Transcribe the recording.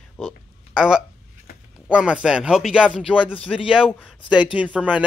What am I saying? Hope you guys enjoyed this video. Stay tuned for my next.